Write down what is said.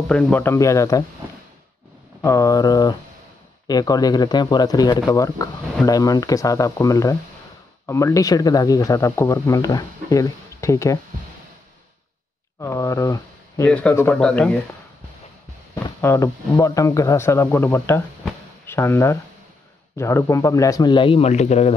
Print bottom भी आ जाता है। और एक और देख लेते हैं, पूरा 3 हेड का वर्क डायमंड के साथ आपको मिल रहा है और मल्टी शेड के धागे के साथ आपको वर्क मिल रहा है। ये ठीक है। और ये इसका दुपट्टा देखिए, और बॉटम के साथ साथ आपको दुपट्टा शानदार झाड़ू पंपम लेस मिल जाएगी मल्टी कलर के।